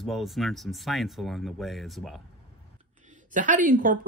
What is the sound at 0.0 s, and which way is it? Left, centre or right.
Speech, centre.